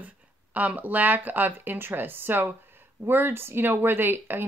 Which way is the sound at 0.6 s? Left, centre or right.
Right.